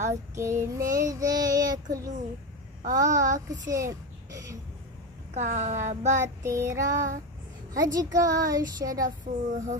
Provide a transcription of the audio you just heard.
आखिर में देख लूँ आँख से काबा तेरा, हज का शरफ हो।